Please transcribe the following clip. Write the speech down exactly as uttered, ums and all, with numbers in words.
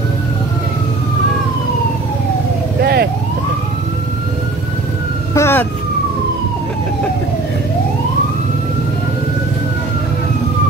Oke. Mat.